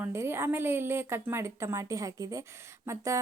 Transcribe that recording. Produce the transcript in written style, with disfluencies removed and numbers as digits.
ಆಮೇಲೆ ಇಲ್ಲಿ ಕಟ್ ಮಾಡಿದ ಟಮಾಟಿ ಹಾಕಿದೆ. ಮತ್ತು.